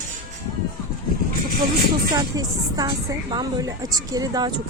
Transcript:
Kapalı sosyal tesistense ben böyle açık yeri daha çok